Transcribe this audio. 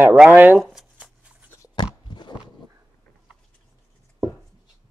Matt Ryan.